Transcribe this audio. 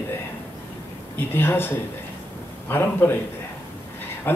ಇದೆ, ಇತಿಹಾಸ ಇದೆ, ಪರಂಪರೆ ಇದೆ.